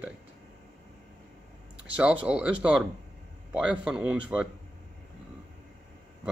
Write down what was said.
Selfs al is daar baie van ons wat